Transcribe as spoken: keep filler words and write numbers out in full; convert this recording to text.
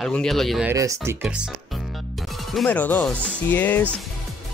Algún día lo llenaré de stickers. Número dos. Si es...